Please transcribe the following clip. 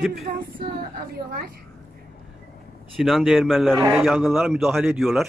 Denizden su alıyorlar. Sinan değirmenlerinde yangınlara müdahale ediyorlar.